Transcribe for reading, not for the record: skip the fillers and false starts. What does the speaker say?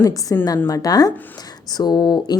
నచ్చింది అనమాట. సో.